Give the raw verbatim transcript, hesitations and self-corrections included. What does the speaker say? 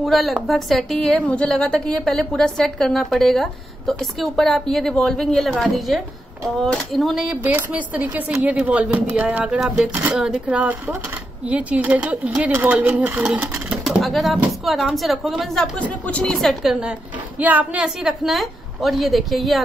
पूरा लगभग सेट ही है। मुझे लगा था कि ये पहले पूरा सेट करना पड़ेगा, तो इसके ऊपर आप ये रिवॉल्विंग ये लगा दीजिए। और इन्होंने ये बेस में इस तरीके से ये रिवॉल्विंग दिया है, अगर आप देख दिख रहा आपको ये चीज है जो ये रिवॉल्विंग है पूरी। तो अगर आप इसको आराम से रखोगे, मतलब आपको इसमें कुछ नहीं सेट करना है, ये आपने ऐसे ही रखना है। और ये देखिए ये।